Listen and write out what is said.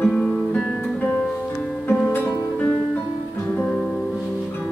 (no speech)